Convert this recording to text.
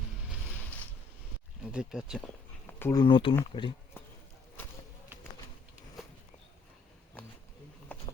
দেখতে পাচ্ছেন পুরো নতুন গাড়ি।